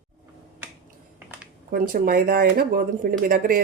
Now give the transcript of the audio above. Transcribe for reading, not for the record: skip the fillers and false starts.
కొంచెం మైదా అయినా గోధుమ పిండి మీ దగ్గర.